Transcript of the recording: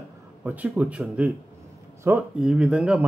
వచ్చి కూర్చుంది. సో ఈ విధంగా.